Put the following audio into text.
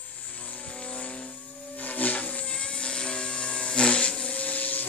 (no speech)